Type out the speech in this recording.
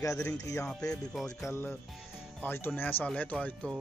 Gathering थी यहाँ पे, because कल आज तो नया साल है तो आज तो।